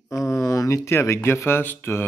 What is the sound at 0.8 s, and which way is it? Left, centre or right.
Speech, left.